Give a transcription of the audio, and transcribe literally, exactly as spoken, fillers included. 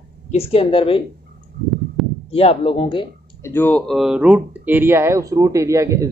किसके अंदर भाई? ये आप लोगों के जो रूट एरिया है, उस रूट एरिया के।